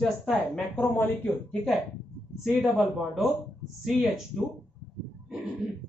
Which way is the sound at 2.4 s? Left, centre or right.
Centre.